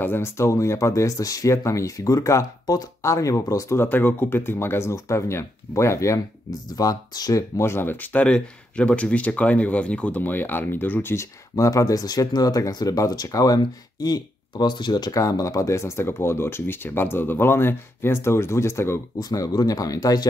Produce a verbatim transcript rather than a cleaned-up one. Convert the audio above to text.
Z Stone'u i naprawdę jest to świetna minifigurka pod armię po prostu, dlatego kupię tych magazynów pewnie, bo ja wiem, z dwa, trzy, może nawet cztery, żeby oczywiście kolejnych wojowników do mojej armii dorzucić, bo naprawdę jest to świetny dodatek, na który bardzo czekałem i po prostu się doczekałem, bo naprawdę jestem z tego powodu oczywiście bardzo zadowolony, więc to już dwudziestego ósmego grudnia, pamiętajcie.